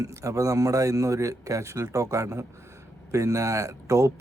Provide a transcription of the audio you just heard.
അപ്പോൾ നമ്മുടെ ഇന്നൊരു കാഷ്വൽ ടോക്കാണ്. പിന്നെ ടോപ്പ്.